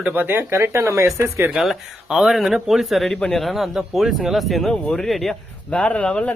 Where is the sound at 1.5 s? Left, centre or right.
Centre.